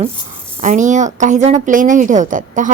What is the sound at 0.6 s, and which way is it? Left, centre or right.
A woman's voice, right.